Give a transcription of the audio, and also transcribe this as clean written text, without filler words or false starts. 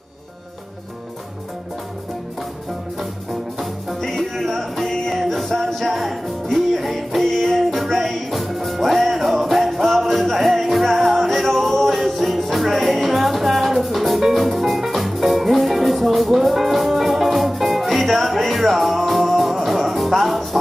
He loved me in the sunshine, he hate me in the rain. When all that trouble is hanging around, it always seems to rain. I'm tired of living in this whole world. He done me wrong.